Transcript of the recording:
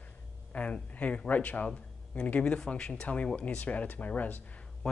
And hey, right child, I'm going to give you the function, tell me what needs to be added to my res.